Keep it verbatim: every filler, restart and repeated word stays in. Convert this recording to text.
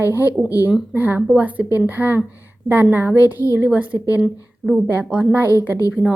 ให้อุ๋งอิ๋งนะคะบ่ว่าสิเป็นทางด้านหน้าเวทีหรือว่าสิเป็นรูปแบบออนไลน์เองก็ดีพี่น้อง.